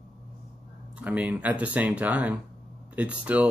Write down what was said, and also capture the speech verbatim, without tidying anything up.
I mean, at the same time, it's still